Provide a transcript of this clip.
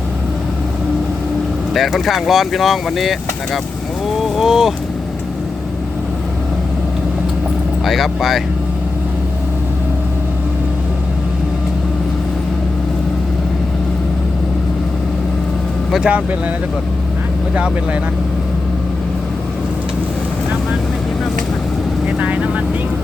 แดดค่อนข้างร้อนพี่น้องวันนี้นะครับ โอ้โห ไปครับไป เมื่อเช้ามันเป็นอะไรนะเจ้ากด เมื่อเช้าเป็นอะไรนะ น้ำมันไม่เต็มระบบอ่ะไอ้ตายน้ำมันทิ้ง